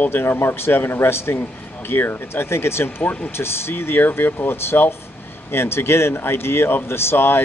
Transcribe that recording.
In our Mark 7 arresting gear. I think it's important to see the air vehicle itself and to get an idea of the size.